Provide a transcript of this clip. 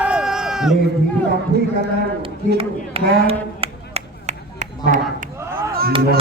เลขที่พี่น้องพี่กันนั้นกินของ บัตร